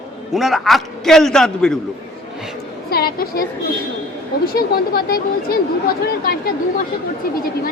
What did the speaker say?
ওনার আক্কেল দাঁত বেরুলো। স্যার, একটা শেষ প্রশ্ন। অভিষেক বন্দ্যোপাধ্যায় বলছেন 2 বছরের কাজটা 2 মাসে করছে বিজেপি। মানে।